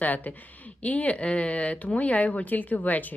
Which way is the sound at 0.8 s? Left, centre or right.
Left.